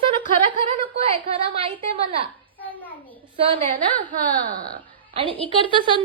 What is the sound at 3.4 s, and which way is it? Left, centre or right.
Speech, centre.